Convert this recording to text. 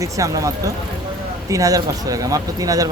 দিচ্ছি আমরা মাত্র 3500 টাকা, মাত্র 3000।